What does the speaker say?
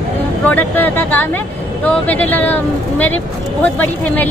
Product का काम है। तो मेरी बहुत बड़ी फैमिली।